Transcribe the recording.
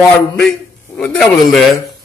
All right with me. But nevertheless.